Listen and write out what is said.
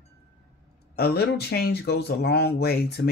A little change goes a long way to